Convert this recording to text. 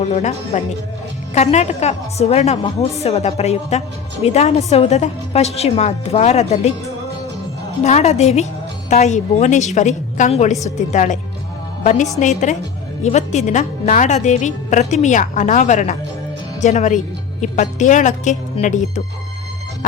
ಕೊಳ್ಳೋಣ ಬನ್ನಿ. ಕರ್ನಾಟಕ ಸುವರ್ಣ ಮಹೋತ್ಸವದ ಪ್ರಯುಕ್ತ ವಿಧಾನಸೌಧದ ಪಶ್ಚಿಮ ದ್ವಾರದಲ್ಲಿ ನಾಡದೇವಿ ತಾಯಿ ಭುವನೇಶ್ವರಿ ಕಂಗೊಳಿಸುತ್ತಿದ್ದಾಳೆ. ಬನ್ನಿ ಸ್ನೇಹಿತರೆ, ಇವತ್ತಿನ ದಿನ ನಾಡದೇವಿ ಪ್ರತಿಮೆಯ ಅನಾವರಣ ಜನವರಿ 27ಕ್ಕೆ ನಡೆಯಿತು.